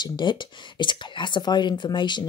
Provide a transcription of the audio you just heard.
It? It's classified information.